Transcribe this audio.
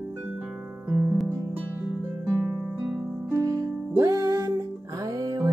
When I